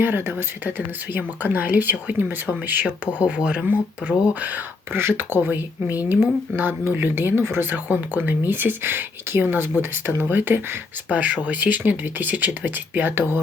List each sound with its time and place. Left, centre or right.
0.0 s speech: right
3.2 s speech: centre
4.9 s speech: right